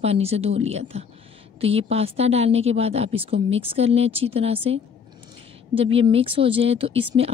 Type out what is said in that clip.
पानी से धो लिया था। तो ये पास्ता डालने के बाद आप इसको मिक्स कर लें अच्छी तरह से। जब ये मिक्स हो जाए तो इसमें।